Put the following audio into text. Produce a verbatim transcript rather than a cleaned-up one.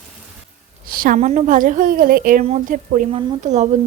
সামান্য ভাজা হয়ে গেলে এর মধ্যে পরিমাণ মতো লবণ।